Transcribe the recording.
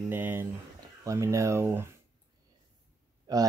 And then let me know.